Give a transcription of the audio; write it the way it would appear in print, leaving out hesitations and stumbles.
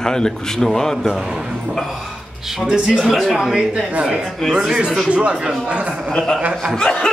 هايلك وشنو هذا؟ Und das ist nur 2 Meter entfernt. Release the dragon.